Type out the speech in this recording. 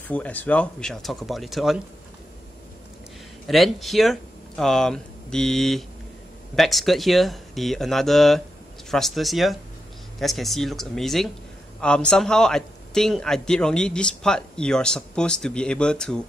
As well, which I'll talk about later on. And then here, the back skirt here, the another thrusters here, you guys can see looks amazing. Somehow I think I did wrongly. This part you are supposed to be able to